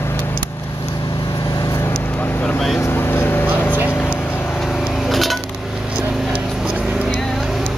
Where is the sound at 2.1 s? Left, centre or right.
Left.